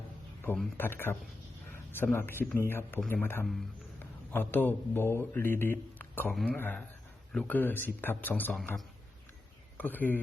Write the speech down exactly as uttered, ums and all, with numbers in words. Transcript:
ผมทัดครับ สำหรับคลิปนี้ครับ ผมจะมาทำ auto bolt release ของ Ruger สิบทับสองสองครับ ก็คือ